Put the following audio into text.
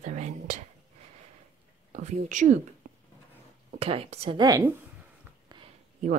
Other end of your tube. Okay, so then you want